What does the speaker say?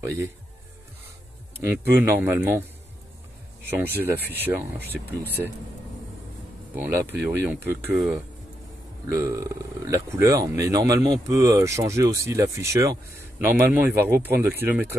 Voyez, on peut normalement changer l'afficheur, je sais plus où c'est. Bon là a priori on peut que la couleur, mais normalement on peut changer aussi l'afficheur. Normalement il va reprendre le kilométrage.